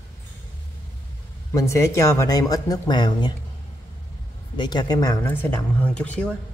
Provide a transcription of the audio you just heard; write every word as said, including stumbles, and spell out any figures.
Mình sẽ cho vào đây một ít nước màu nha, để cho cái màu nó sẽ đậm hơn chút xíu á.